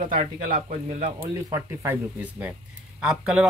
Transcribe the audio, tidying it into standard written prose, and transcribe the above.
Article आपको मिल रहा है ओनली 45 रुपीज़ में। आप कलर।